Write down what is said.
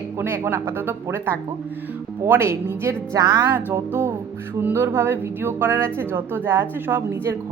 কোণে এখন আপাতত পড়ে থাকো, পরে নিজের যা যত সুন্দরভাবে ভিডিও করার আছে, যত যা আছে সব নিজের।